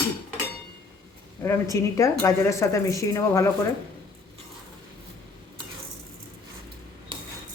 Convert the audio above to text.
এবার আমি চিনিটা গাজরের সাথে মিশিয়ে নেবো ভালো করে।